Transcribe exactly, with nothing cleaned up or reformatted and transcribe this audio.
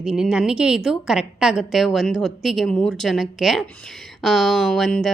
ನನಗೆ ಇದು ಕರೆಕ್ಟಾಗುತ್ತೆ ಒಂದು ಹೊತ್ತಿಗೆ ಮೂರು ಜನಕ್ಕೆ. ಒಂದು.